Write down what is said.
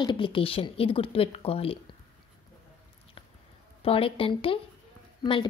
Multiplication, ఇది గుర్తుపెట్టుకోవాలి. Product అంటే మల్టిప్లికేషన్.